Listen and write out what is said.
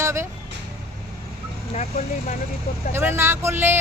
হবে। না করলেই মানবিক অত্যাচার। এবারে না করলে।